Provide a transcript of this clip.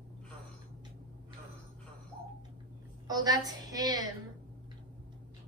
Oh, that's him.